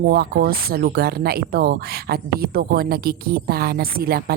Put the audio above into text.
Ako sa lugar na ito at dito ko nakikita na sila.